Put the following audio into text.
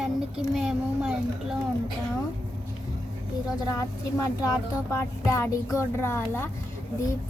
అందుకే మేము మా ఇంట్లో ఉంటాం. ఈరోజు రాత్రి మా డాడీతో పాటు డాడీ కూడా రావాలా. దీప్.